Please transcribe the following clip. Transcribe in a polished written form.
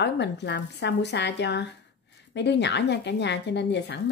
Mình làm samosa cho mấy đứa nhỏ nha cả nhà, cho nên giờ sẵn.